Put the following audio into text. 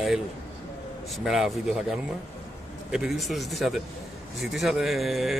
Σήμερα βίντεο θα κάνουμε. Επειδή το ζητήσατε. Ζητήσατε.